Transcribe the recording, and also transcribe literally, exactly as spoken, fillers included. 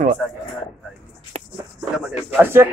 Ashek.